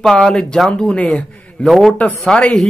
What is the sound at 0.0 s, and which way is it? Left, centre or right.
Speech, centre.